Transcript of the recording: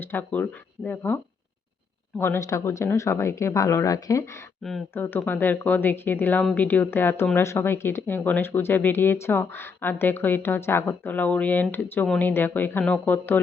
ঠাকুর দেখো, গণেশ ঠাকুর যেন সবাইকে ভালো রাখে। তো তোমাদেরকেও দেখিয়ে দিলাম ভিডিওতে। আর তোমরা সবাই কি গণেশ পূজা বেরিয়েছ? আর দেখো এটা হচ্ছে আগরতলা ওরিয়েন্ট চৌমুহনী। দেখো এখানেও কত।